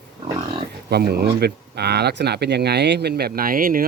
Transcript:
ว่าหมูมันเป็นลักษณะเป็นยังไงเป็นแบบไหนเนื้อ